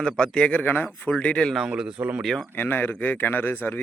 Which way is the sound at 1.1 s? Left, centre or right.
Centre.